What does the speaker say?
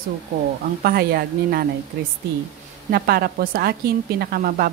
Ko, ang pahayag ni Nanay Cristy, na para po sa akin pinakamababa.